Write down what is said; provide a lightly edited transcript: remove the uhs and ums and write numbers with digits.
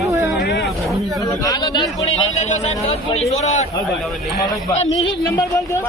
હાલો, 10 ગુણી લઈ લેજો સાહેબ, 10 ગુણી સોરઠ. નંબર બોલજો.